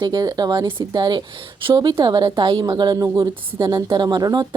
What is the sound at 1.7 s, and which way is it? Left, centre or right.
A woman's voice, right.